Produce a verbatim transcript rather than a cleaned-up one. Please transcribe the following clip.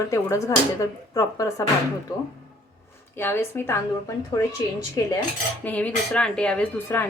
तेवढंच घालते तर प्रॉपर असा भात होतो. यावेळेस मी तांदूळ पण थोडे चेंज केले आहे. नेहमी दुसरा आणते, यावेळेस दुसरा.